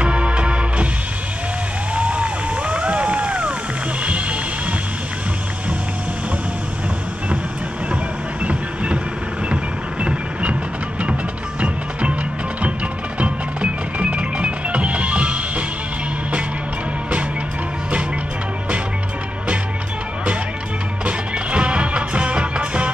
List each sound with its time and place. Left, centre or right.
0.0 s music: right
2.0 s music: right
8.5 s music: right
9.5 s vehicle: right
11.6 s music: right
13.2 s music: right
21.0 s music: right